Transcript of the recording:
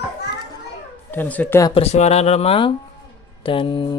Dan sudah bersuara normal dan.